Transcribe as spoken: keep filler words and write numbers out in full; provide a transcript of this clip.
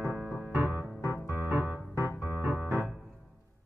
(no speech)